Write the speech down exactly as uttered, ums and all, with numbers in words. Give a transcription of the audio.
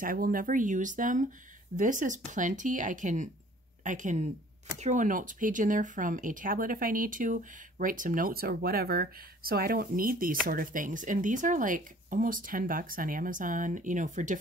I will never use them. This is plenty. I can, I can throw a notes page in there from a tablet if I need to, write some notes or whatever. So I don't need these sort of things. And these are like almost ten bucks on Amazon, you know, for different.